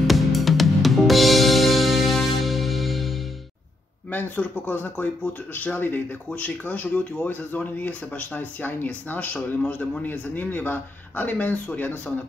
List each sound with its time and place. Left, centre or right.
0.0 s music: centre
4.1 s speech: left